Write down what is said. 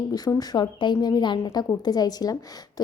ভীষণ শর্ট টাইমে আমি রান্নাটা করতে চাইছিলাম। তো।